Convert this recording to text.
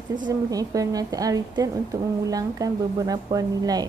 Seterusnya mempunyai pernyataan return untuk memulangkan beberapa nilai.